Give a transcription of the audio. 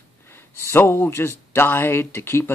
Soldiers died to keep